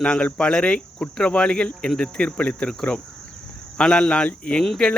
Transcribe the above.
நாங்கள் பலரை குற்றவாளிகள் என்று தீர்ப்பளித்திருக்கிறோம். ஆனால் நான் எங்களை